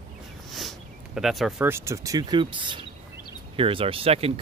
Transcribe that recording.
But that's our first of two coops. Here is our second